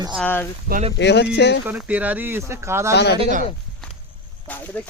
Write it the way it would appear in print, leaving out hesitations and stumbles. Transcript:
আর এ হচ্ছে টেরারিস্ট কাদা, ঠিক আছে।